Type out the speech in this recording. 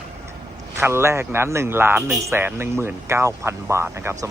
คันแรกนะ1,119,000 บาทนะครับ